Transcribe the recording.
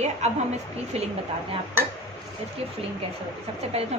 अब हम इसकी फिलिंग बताते हैं आपको, इसकी फिलिंग कैसे होती है। सबसे पहले तो।